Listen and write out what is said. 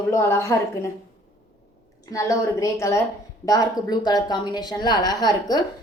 எவ்வளோ அழகாக இருக்குன்னு. நல்ல ஒரு grey colour, dark blue colour காம்பினேஷனில் அழகாக இருக்குது.